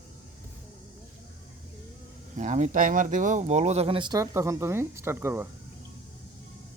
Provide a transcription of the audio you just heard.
হ্যাঁ, আমি টাইমার দিব, বলবো যখন স্টার্ট তখন তুমি স্টার্ট করবা।